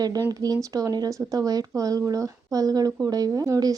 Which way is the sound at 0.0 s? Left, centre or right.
Right.